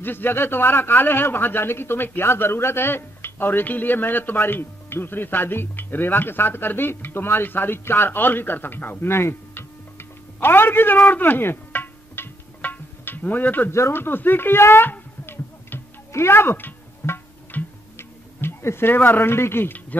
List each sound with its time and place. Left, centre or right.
0.0 s speech: left
9.0 s tick-tock: left
11.1 s music: left
13.7 s speech: left
14.0 s a sound: left
16.1 s music: left
17.5 s tick-tock: left
17.9 s tick-tock: left
18.9 s speech: left